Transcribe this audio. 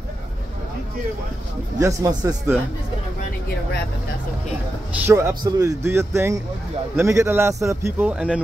Yes, my sister. I'm just gonna run and get a wrap if that's okay. Sure, absolutely. Do your thing. Let me get the last set of people and then.